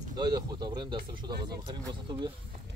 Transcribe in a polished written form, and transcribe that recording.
دایده خود تا بریم دسته شد غذا بخریم واسه تو بیا.